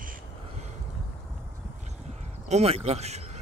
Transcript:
Oh my gosh.